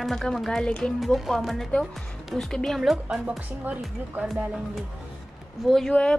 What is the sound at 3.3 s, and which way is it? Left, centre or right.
A woman's voice, right.